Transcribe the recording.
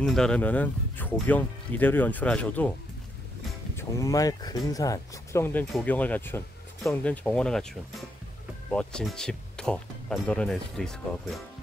있는다 그러면은 조경 이대로 연출하셔도 정말 근사한 숙성된 조경을 갖춘, 숙성된 정원을 갖춘 멋진 집터 만들어낼 수도 있을 것 같고요.